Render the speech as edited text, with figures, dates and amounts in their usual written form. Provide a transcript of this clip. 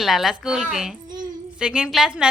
వెళ్ళాలా స్కూల్కి? Second class.